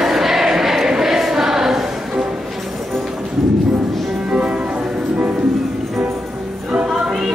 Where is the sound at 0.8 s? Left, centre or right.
Centre.